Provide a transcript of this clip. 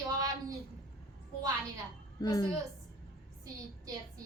ว่ามีเมื่อวานนี่นะก็ซื้อ 47